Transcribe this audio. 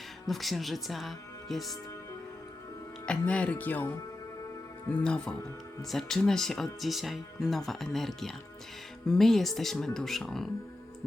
Nów Księżyca jest energią nową. Zaczyna się od dzisiaj nowa energia. My jesteśmy duszą.